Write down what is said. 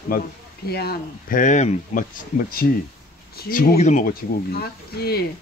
막 뱀, 뱀, 막 쥐. 쥐. 쥐고기도 먹어, 쥐고기. 박쥐.